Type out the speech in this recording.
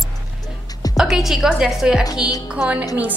Ok chicos, ya estoy aquí con mis